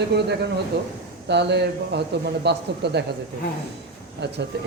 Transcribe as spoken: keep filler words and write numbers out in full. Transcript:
করে দেখানো হতো তাহলে হয়তো মানে বাস্তবটা দেখা যেত। হ্যাঁ। আচ্ছা, তো।